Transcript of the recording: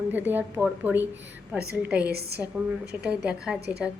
সন্ধে দেওয়ার পরপরই পার্সেলটা এসছে। এখন সেটাই দেখা যেটা।